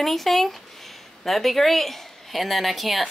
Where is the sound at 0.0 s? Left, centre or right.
Centre.